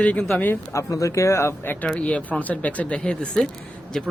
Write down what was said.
কিন্তু আমি আপনাদেরকে একটা front side back side দেখিয়ে দিচ্ছি যে।